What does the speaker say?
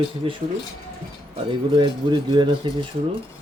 থেকে শুরু, আর এগুলো 1 ভরি 2 আনা থেকে শুরু।